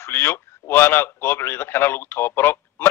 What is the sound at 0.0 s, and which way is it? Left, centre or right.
A man's voice, left.